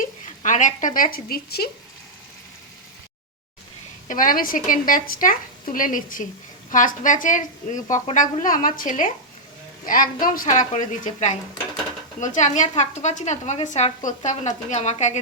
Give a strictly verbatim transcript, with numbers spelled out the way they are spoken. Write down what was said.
আর একটা ব্যাচ দিচ্ছি। এবার আমি সেকেন্ড ব্যাচটা তুলে নিচ্ছি। ফার্স্ট ব্যাচের পকোড়াগুলো আমার ছেলে একদম সারা করে দিয়েছে প্রায়। বলছে আমি আর থাকতে পারছি না, তোমাকে সার্ভ করতে হবে না, তুমি আমাকে আগে।